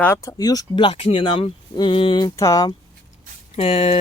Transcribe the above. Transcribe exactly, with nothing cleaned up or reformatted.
Już blaknie nam mm, ta